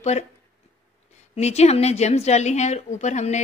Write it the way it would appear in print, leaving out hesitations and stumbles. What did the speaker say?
नीचे हमने जेम्स डाली हैं और ऊपर हमने।